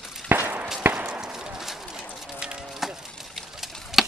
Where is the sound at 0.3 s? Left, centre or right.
Right.